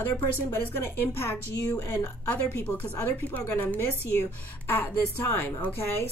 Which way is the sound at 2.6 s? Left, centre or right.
Left.